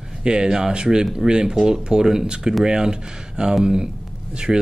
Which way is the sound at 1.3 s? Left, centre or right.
Right.